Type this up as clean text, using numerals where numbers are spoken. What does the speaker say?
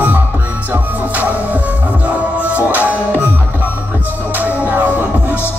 My brains out for fun. I'm done for. I got my brains no right now. I'm Bruce.